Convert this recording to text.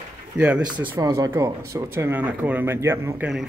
Yeah, this is as far as I got. I sort of turned around that corner and went, yep, I'm not going any